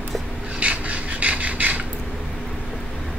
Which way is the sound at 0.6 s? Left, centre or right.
Right.